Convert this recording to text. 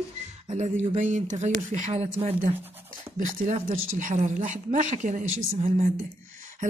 الذي يبين تغير في حالة مادة باختلاف درجة الحرارة. لاحظ ما حكينا إيش اسم هالمادة.